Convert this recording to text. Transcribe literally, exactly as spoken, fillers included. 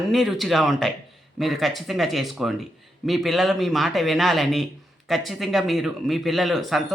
అన్నీ రుచిగా ఉంటాయి. మీరు ఖచ్చితంగా చేసుకోండి. మీ పిల్లలు మీ మాట వినాలని ఖచ్చితంగా మీరు మీ పిల్లలు సంతో.